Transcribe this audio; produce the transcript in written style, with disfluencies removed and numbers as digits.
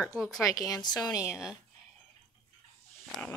It looks like Ansonia. I don't know.